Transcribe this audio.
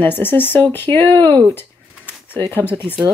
This is so cute. So it comes with these little